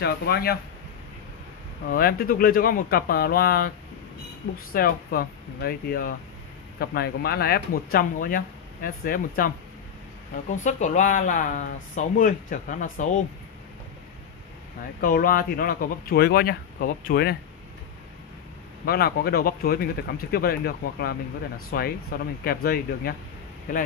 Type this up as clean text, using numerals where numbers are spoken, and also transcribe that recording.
Chào các bác nhé. Em tiếp tục lên cho các bác một cặp loa Bookshelf. Vâng, đây thì cặp này có mã là F100 các bác nhé, SCF100. Công suất của loa là 60, trở kháng là 6 ohm. Đấy, cầu loa thì nó là cầu bắp chuối các bác nhé, cầu bắp chuối này. Bác nào có cái đầu bắp chuối mình có thể cắm trực tiếp vào đây được, hoặc là mình có thể là xoáy sau đó mình kẹp dây được nhá. Cái này.